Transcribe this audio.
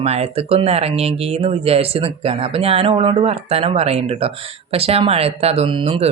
മഴത്തേക്കൊന്ന് ഇറങ്ങിയെങ്കിൽ എന്ന് വിചാരിച്ച് നിൽക്കുകയാണ്. അപ്പോൾ ഞാൻ ഓളോട് വർത്തമാനം പറയുന്നുണ്ട് കേട്ടോ. പക്ഷേ ആ മഴയത്ത് അതൊന്നും.